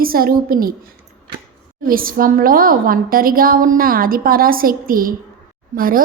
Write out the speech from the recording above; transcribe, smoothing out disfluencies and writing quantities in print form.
స్వరూపిణి. విశ్వంలో ఒంటరిగా ఉన్న ఆదిపరాశక్తి మరో.